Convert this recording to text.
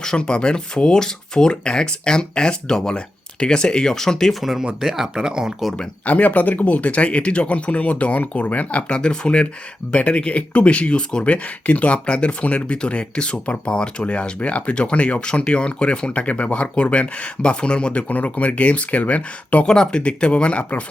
Option পাবেন force 4x MSAA, ঠিক আছে? এই অপশনটি ফোনের মধ্যে আপনারা অন করবেন। আমি আপনাদেরকে বলতে চাই, এটি যখন ফোনের মধ্যে অন করবেন, আপনাদের ফোনের ব্যাটারিকে একটু বেশি ইউজ করবে, কিন্তু আপনাদের ফোনের ভিতরে একটি সুপার পাওয়ার চলে আসবে। আপনি যখন এই অপশনটি অন করে ফোনটাকে ব্যবহার করবেন বা ফোনের মধ্যে কোনো রকমের গেমস খেলবেন, তখন আপনি দেখতে পাবেন আপনার